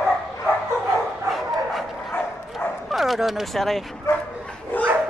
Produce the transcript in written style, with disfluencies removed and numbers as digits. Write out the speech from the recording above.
I don't know, Sally.